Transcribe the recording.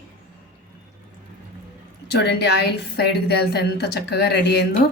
చూడండి, ఆయిల్ సైడ్కి తేలితే ఎంత చక్కగా రెడీ అయిందో.